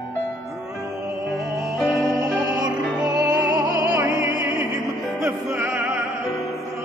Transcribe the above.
לא רואים.